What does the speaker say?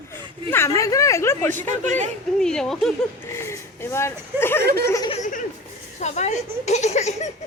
না, আমরা এগুলো পরিষ্কার করে নিয়ে যাবো। এবার সবাই।